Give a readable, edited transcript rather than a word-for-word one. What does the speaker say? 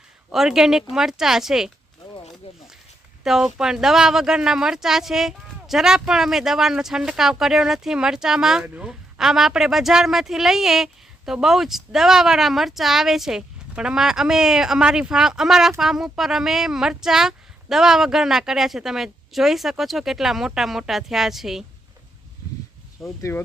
Organic મરચાં છે. તો પણ દવા વગરના મરચાં છે. જરા પણ અમે દવાનો છંટકાવ કર્યો નથી મરચાંમાં. આમ આપણે બજારમાંથી લઈએ તો બહુ જ દવાવાળા મરચાં આવે છે, પણ અમે અમારા ફાર્મ ઉપર અમે મરચાં દવા વગરના કર્યા છે. તમે જોઈ શકો છો કેટલા મોટા મોટા થયા છે. સૌથી.